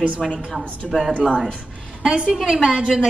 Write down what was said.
When it comes to bird life. And as you can imagine,